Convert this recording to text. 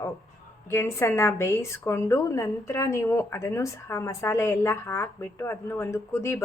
ಗೆಣಸನ್ನು ಬೇಯಿಸ್ಕೊಂಡು ನಂತರ ನೀವು ಅದನ್ನು ಸಹ ಮಸಾಲೆ ಎಲ್ಲ ಹಾಕಿಬಿಟ್ಟು ಅದನ್ನು ಒಂದು ಕುದಿ.